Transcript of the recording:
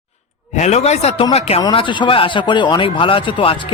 Hello guys, আর তোমরা কেমন আছো সবাই? আশা করি অনেক ভালো আছো। তো আজকে